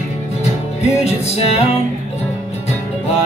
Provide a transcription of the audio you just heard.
Puget Sound.